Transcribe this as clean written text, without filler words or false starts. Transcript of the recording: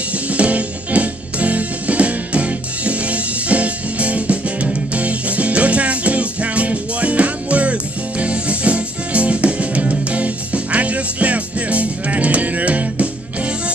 No time to count what I'm worth. I just left this planet Earth.